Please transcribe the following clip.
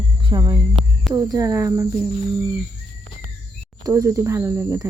সবাই। তো যারা আমার তো যদি ভালো লেগে থাকে।